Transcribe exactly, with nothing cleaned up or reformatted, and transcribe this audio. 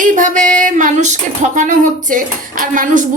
এইভাবে মানুষকে ঠকানো হচ্ছে আর মানুষ।